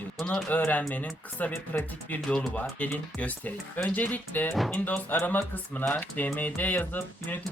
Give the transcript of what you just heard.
Bunu öğrenmenin kısa ve pratik bir yolu var. Gelin göstereyim. Öncelikle Windows arama kısmına CMD yazıp Unity.